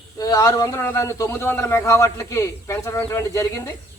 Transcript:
600 ఉన్నదాన్ని 900 మెగావాట్లకి పెంచడం జరిగింది.